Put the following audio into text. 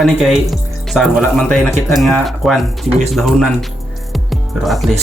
Ani kay saan wala man tayo nakita nga kuan sibuyas dahonan. Pero at least.